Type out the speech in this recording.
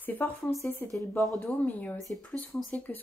C'est fort foncé, c'était le Bordeaux, mais c'est plus foncé que ce